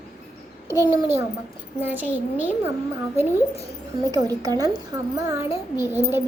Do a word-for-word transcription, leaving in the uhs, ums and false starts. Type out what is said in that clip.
രണ്ട് മണിയാകുമ്പം. എന്ന് വെച്ചാൽ എന്നെയും അമ്മ അവനെയും അമ്മയ്ക്ക് ഒരുക്കണം. അമ്മ ആണ് എന്റെ.